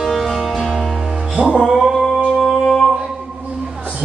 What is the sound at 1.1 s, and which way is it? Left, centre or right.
Music, centre.